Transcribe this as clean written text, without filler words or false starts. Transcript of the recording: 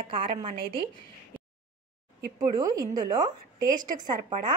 కారం అనేది. ఇప్పుడు ఇందులో టేస్ట్కి సరిపడా.